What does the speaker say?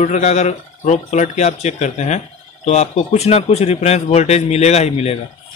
का अगर प्रोब पलट के आप चेक करते हैं तो आपको कुछ ना कुछ रेफरेंस वोल्टेज मिलेगा ही मिलेगा।